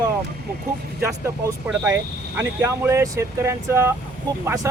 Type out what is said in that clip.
खूप जास्त पाऊस पडत आहे आणि त्यामुळे शेतकऱ्यांचं खूप असं.